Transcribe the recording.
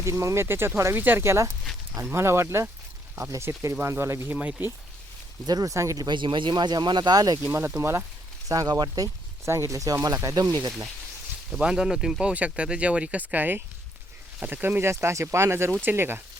मग मी त्याच्यावर थोडा विचार केला आणि मला वाटलं आपल्या शेतकरी बांधवाला बी ही माहिती जरूर सांगितली पाहिजे. म्हणजे माझ्या मनात आलं की मला तुम्हाला सांगा वाटतंय, सांगितल्याशिवाय मला काय दम निघत नाही. तर बांधवांनो, तुम्ही पाहू शकता तर ज्वारी कसं काय आहे. आता कमी जास्त असे पानं जर उचलले का.